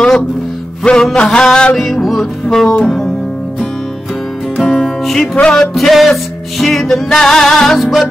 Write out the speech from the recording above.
Up from the Hollywood phone. She protests, she denies, but